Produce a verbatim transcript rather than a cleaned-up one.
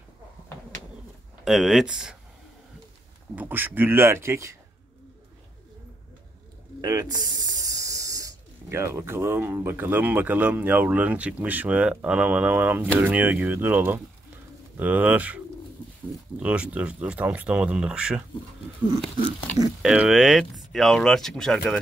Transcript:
Evet. Bu kuş güllü erkek. Evet. Gel bakalım, bakalım, bakalım. Yavruların çıkmış mı? Anam anam anam görünüyor gibi. Dur oğlum. Dur. Dur, dur, dur. Tam tutamadım da kuşu. Evet. Yavrular çıkmış arkadaşlar.